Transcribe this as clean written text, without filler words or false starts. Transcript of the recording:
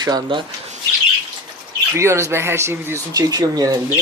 Şu anda. Biliyorsunuz ben her şeyin videosunu çekiyorum genelde.